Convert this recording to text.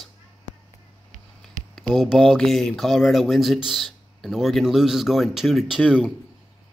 Old ball game. Colorado wins it, and Oregon loses, going 2-2.